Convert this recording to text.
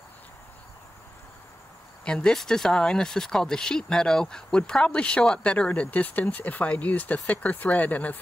And this design, this is called the Sheepmeadow, would probably show up better at a distance if I'd used a thicker thread and a